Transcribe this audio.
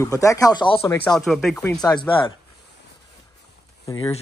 But that couch also makes out to a big queen size bed. And here's